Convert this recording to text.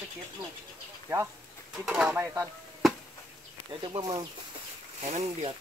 ไปเก็บลูก เดี๋ยวปิดหม้อไว้ก่อน เดี๋ยวจะเบิ่งมึง ให้มันเดือด